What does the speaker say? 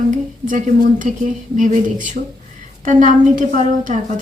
যাকে মন থেকে ভেবে দেখছো তার নাম নিতে পারো, তার কথা।